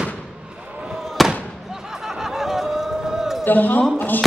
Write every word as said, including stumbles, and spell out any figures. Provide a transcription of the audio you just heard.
The hump.